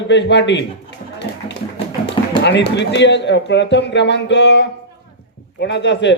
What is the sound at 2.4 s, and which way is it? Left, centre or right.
Speech, left.